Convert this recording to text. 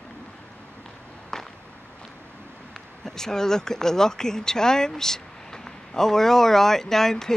Let's have a look at the locking times. Oh, we're all right, 9